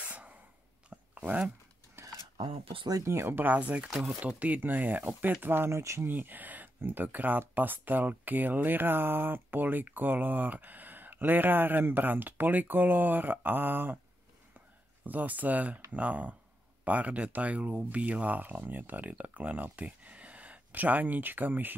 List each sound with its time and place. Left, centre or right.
0.0 s a sound: right
3.1 s speech: right
3.3 s speech: right
5.7 s speech: right
6.0 s speech: right
15.0 s speech: right